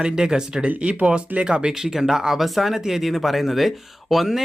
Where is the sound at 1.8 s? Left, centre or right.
Centre.